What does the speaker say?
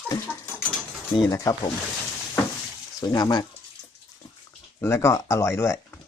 นี่แหละครับผม สวยงามมาก แล้วก็อร่อยด้วย